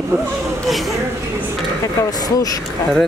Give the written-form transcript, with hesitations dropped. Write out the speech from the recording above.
Kakav sluška.